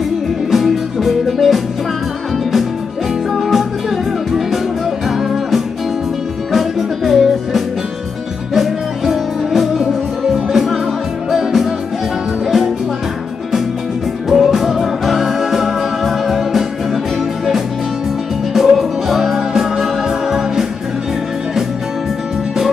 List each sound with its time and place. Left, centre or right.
0.5 s music: centre
3.3 s music: centre
14.3 s music: centre
18.5 s music: centre